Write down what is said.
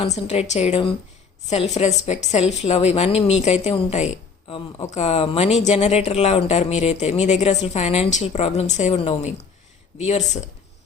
Concentrate చేయడం, self respect, self love ఇవన్నీ మీకైతే ఉంటాయి. ఒక మనీ జనరేటర్లా ఉంటారు మీరైతే. మీ దగ్గర అసలు ఫైనాన్షియల్ ప్రాబ్లమ్స్ ఏ ఉండవు మీకు వ్యూవర్స్.